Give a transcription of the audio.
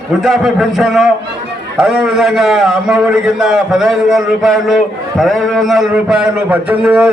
వృద్ధాప్య పెన్షను, అదేవిధంగా అమ్మ ఒడి కింద 15,000 రూపాయలు, 1,500 రూపాయలు, 18,000.